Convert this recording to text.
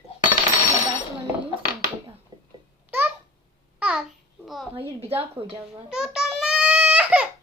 Ben sana vereyim, sen koy. Al. Al bu. Hayır, bir daha koyacağız zaten. Tut ama.